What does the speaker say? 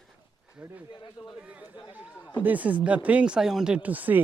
This is the things I wanted to see.